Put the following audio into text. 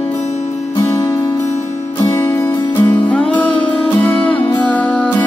(no speech)